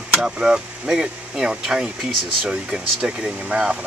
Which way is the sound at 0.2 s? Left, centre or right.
Centre.